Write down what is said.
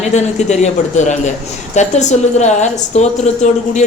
மனிதனுக்கு தெரியப்படுத்துகிறாங்க. கர்த்தர் சொல்லுகிறார், ஸ்தோத்திரத்தோடு கூடிய.